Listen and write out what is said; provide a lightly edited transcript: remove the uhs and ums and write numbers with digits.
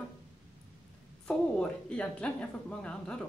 Få år egentligen jämfört med många andra då.